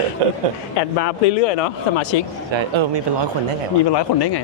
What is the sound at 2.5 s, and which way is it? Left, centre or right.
Speech, right.